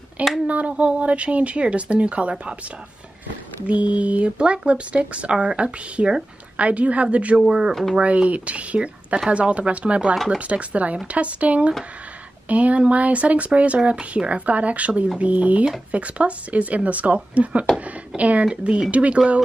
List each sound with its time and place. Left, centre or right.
0.5 s speech: right
3.6 s speech: right
7.3 s speech: centre
7.9 s speech: right